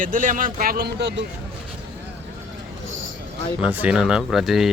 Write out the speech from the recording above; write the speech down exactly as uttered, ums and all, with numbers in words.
ఎద్దులు ఏమైనా ప్రాబ్లం ఉంటే వద్దు. నా సీనన్న ప్రతి.